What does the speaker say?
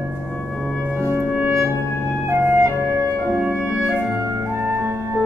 (no speech)